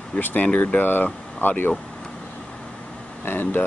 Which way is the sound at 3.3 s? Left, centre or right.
Left.